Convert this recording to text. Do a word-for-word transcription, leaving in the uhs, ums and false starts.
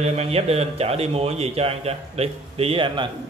Mang dép đi lên chợ đi mua cái gì cho ăn cho. Đi, đi với anh nè.